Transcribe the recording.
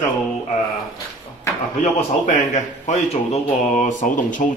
就佢有個手柄嘅，可以做到個手動操。